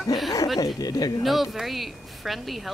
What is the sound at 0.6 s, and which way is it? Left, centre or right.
Speech, left.